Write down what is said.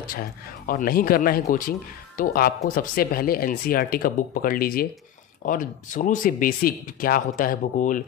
अच्छा है। और नहीं करना है कोचिंग तो आपको सबसे पहले NCERT का बुक पकड़ लीजिए और शुरू से बेसिक क्या होता है भूगोल।